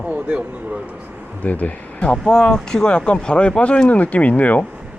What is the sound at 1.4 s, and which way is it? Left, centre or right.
Speech, left.